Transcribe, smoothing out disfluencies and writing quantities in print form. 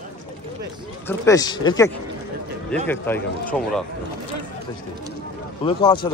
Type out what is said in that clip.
45. Эркек. Эркек тай экен бул, чоңураак. 45 дейт. Бул экөө канча?